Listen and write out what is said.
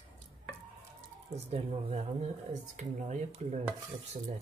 Ad s-d-rnuɣ daɣen, ad s-d-kemmleɣ yakk lebṣel.